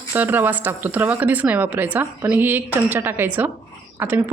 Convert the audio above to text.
तर रवाच टाकतो, तर रवा कधीच नाही वापरायचा, पण ही एक चमचा टाकायचं. आता मी.